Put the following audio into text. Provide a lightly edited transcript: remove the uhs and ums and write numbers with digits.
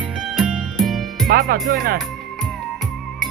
Bát vào trước này.